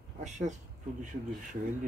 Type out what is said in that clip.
А сейчас туды-сюды шевели.